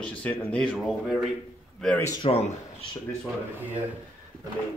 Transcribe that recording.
To sit, and these are all very, very strong. This one over here, I mean,